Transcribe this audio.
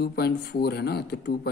2.4 है ना, तो 2.